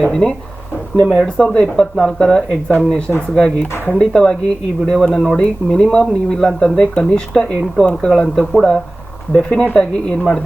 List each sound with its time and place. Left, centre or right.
0.0 s speech: centre
1.0 s speech: centre
1.4 s speech: centre